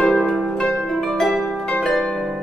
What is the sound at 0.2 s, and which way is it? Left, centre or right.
Harp, centre.